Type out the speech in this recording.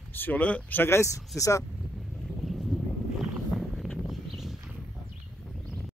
Sur le Chagres, c'est ça?